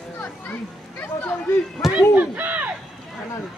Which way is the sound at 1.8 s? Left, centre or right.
Centre.